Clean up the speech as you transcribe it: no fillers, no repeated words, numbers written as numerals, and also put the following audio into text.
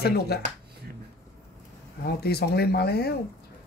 สนุกอะ เอาตีสองเลนมาแล้ว